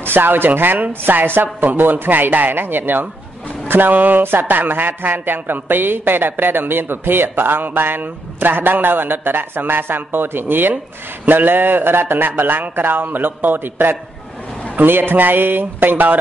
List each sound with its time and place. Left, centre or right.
0.0 s speech: right
4.2 s speech: right